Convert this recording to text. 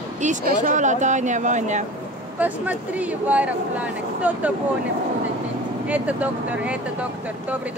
Iska Šala Tanja Vanja. Посмотри в аэроплане, кто тобой не будет. Это доктор, добрый.